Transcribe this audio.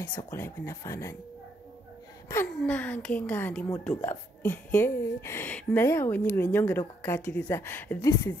Sokolayo bwe nafaananyi, bannange, nga ndi muddugavu. Naye awo wenyini wenyongera okukkaatiriza, this is.